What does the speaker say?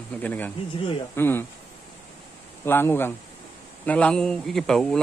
Nek kene, Kang. Ini jero ya. Heeh. Langu, Kang. Nek langu iki bau.